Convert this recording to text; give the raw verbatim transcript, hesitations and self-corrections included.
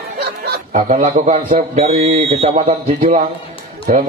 Akan lakukan serve dari Kecamatan Cijulang dalam.